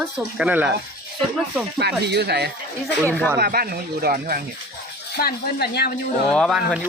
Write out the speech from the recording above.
ก็นั่นแหละ สุดมันสม บ้านพี่อยู่ไส ศรีสะเกษ อุทุมพร ว่าบ้านหนูอยู่อุดรข้างนี่ บ้านเพิ่นบ้านย่ามันอยู่ อ๋อบ้านเพิ่นอยู่